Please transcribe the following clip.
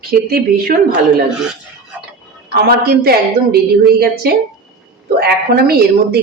খেতে ভীষণ ভালো লাগে। আমার কিন্তু একদম রেডি হয়ে গেছে। তো এখন আমি এর মধ্যে